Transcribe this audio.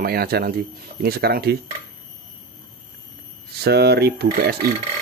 Main aja nanti. Ini sekarang di 1000 PSI.